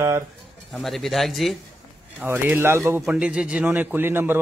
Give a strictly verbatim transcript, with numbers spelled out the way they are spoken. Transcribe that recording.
हमारे विधायक जी, और ये लाल बाबू पंडित जी जिन्होंने कुली नंबर।